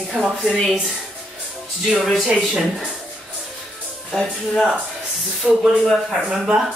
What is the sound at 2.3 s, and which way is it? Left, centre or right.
Speech, right.